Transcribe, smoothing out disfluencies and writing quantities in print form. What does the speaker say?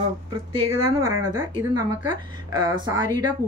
പ്രത്യേകത എന്ന് പറയണത് ഇത് നമുക്ക് സാരിയുടെ